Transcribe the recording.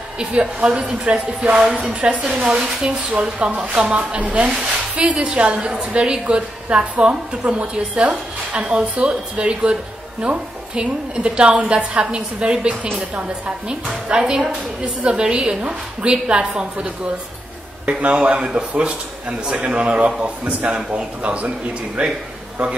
If you're always interested in all these things, you always come up and then face these challenges. It's a very good platform to promote yourself, and also it's very good, you know, thing in the town that's happening. It's a very big thing in the town that's happening. So I think this is a very, you know, great platform for the girls. Right now I'm with the first and the second runner-up of Miss Kalimpong 2018, right?